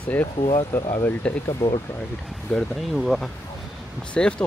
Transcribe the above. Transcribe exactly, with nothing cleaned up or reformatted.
Safe हुआ तो I will take a boat ride, अगर नहीं हुआ, सेफ तो।